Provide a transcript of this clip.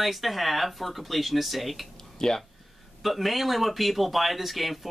Nice to have for completionist's sake. Yeah. But mainly what people buy this game for.